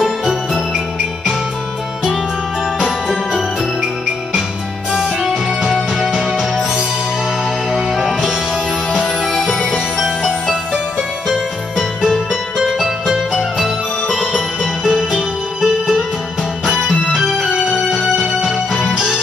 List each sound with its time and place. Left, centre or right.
0.0 s music: centre
2.8 s music: centre
7.7 s music: centre
10.7 s music: centre
15.0 s music: centre
17.9 s music: centre